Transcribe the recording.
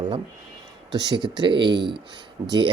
তো সেক্ষেত্রে এই যে।